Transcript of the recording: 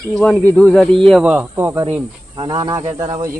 Even કીધું છે તે એ વહકો કરીને આ ના ના કહેતા ના પછી.